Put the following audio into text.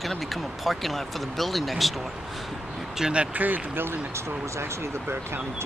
Going to become a parking lot for the building next door. During that period, the building next door was actually the Bexar County.